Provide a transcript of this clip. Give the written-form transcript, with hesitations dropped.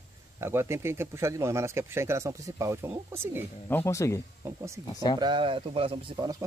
Agora tem quem quer puxar de longe, mas nós queremos puxar a encanação principal. Vamos conseguir. Vamos conseguir. Vamos conseguir. Tá comprar a tubulação principal nós conseguimos.